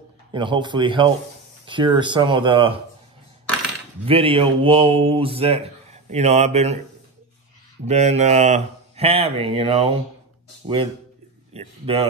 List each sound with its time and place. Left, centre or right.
0.3 s speech: centre
4.0 s speech: centre
7.8 s speech: centre
11.8 s speech: centre